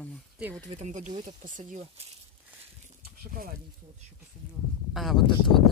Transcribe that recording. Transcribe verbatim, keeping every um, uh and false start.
Ты вот в этом году этот посадила. Шоколадницу вот еще посадила. А, вот это вот, да?